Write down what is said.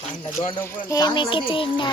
हे मेकेत्रिन.